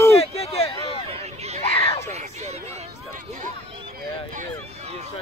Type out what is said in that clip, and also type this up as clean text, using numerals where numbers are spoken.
Get. Trying to set it up. He's got a boot. Yeah, he is. He is trying.